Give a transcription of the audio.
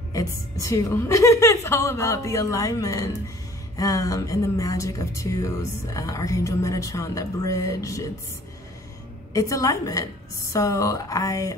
It's two. It's all about the alignment and the magic of twos. Archangel Metatron, the bridge. It's alignment. So I